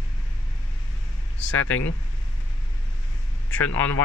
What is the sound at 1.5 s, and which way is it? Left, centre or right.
Speech, left.